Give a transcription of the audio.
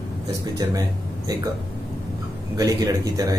इस पिक्चर में एक गली की लड़की तरह।